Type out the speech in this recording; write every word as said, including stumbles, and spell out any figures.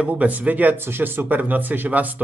Vůbec vidět, což je super v noci, že vás to.